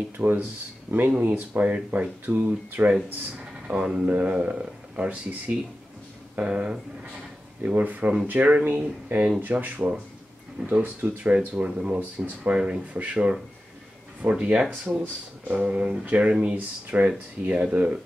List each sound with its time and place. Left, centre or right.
0.2 s speech: right
1.2 s speech: right
1.9 s speech: right
16.5 s speech: right